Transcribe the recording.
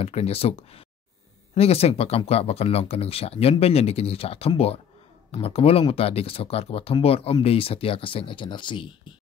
Ban kren ïasuk. Hynrei ka seng pat kam kwah ba kan long ka jingshah ñion beiñ lane ka jingshah thombor. Namar kumba long mynta dei ka sorkar kaba thombor, ym dei satia ka seng HNLC.